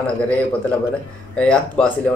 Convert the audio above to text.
නගරයේ උපත ලබන එයත් බාසිලෝනා.